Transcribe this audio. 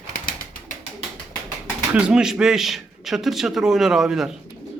Kızmış 5. Çatır çatır oynar abiler.